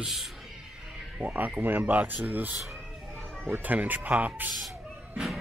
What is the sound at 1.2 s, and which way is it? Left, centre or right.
Speech, right.